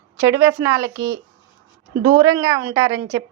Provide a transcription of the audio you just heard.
చెడు వ్యసనాలకి దూరంగా ఉంటారని చెప్పి.